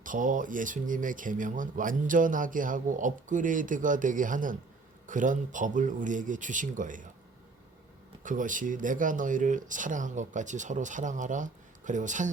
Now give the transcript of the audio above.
더 예수님의 계명은 완전하게 하고 업그레이드가 되게 하는 그런 법을 우리에게 주신 거예요. 그것이 내가 너희를 사랑한 것 같이 서로 사랑하라. 그리고 산.